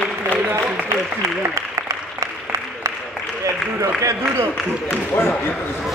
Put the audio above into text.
Qué duro, qué duro. Bueno.